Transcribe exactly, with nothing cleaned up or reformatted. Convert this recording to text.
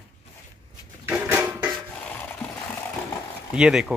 ये देखो।